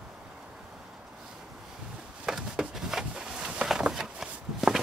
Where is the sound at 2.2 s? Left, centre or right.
Centre.